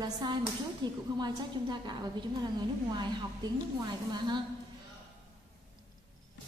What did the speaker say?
Là sai một chút thì cũng không ai trách chúng ta cả, bởi vì chúng ta là người nước ngoài, học tiếng nước ngoài cơ mà ha.